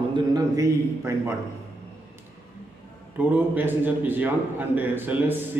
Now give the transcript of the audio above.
வந்து என்னென்னா மிகை பயன்பாடு. Dodo passenger pigeon and sellers.